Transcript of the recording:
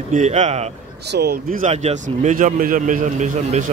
They are. So these are just major, major, major, major, major.